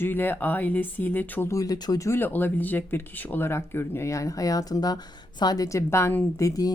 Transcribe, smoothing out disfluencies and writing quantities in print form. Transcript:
Ailesiyle, çoluğuyla, çocuğuyla olabilecek bir kişi olarak görünüyor. Yani hayatında sadece ben dediğin